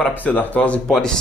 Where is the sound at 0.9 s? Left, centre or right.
Centre.